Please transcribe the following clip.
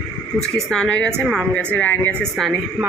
পুচকি স্নান হয়ে গেছে, মাম গেছে, রায়ন গেছে স্নানে।